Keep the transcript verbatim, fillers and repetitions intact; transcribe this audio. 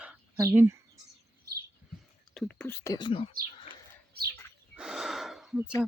А він тут пустив знов. Оця.